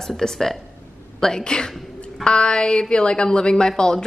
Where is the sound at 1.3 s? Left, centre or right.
Left.